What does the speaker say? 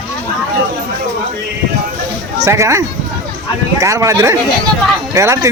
ಸಾಕ? ಖಾರ ಭಾಳ ಇದ್ರೆ ಎಲ್ಲ.